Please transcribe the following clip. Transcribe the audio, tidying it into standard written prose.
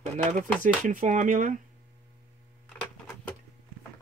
Another Physician Formula.